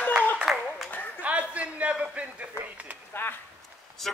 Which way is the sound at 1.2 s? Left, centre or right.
Centre.